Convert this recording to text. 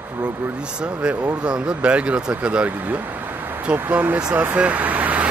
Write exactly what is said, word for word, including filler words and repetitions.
Podgorica ve oradan da Belgrad'a kadar gidiyor. Toplam mesafe.